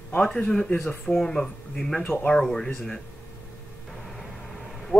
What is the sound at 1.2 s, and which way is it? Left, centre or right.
Speech, centre.